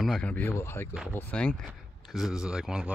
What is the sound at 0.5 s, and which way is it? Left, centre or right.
Speech, left.